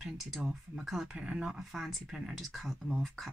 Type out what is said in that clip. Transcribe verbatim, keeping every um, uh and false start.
Printed off with my colour printer, not a fancy printer, just cut them off, cut.